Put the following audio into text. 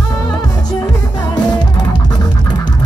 चलता है।